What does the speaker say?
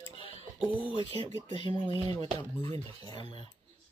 Oh, I can't get the Himalayan without moving the camera.